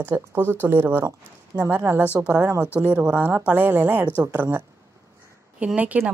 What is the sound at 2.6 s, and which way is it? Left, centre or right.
Speech, left.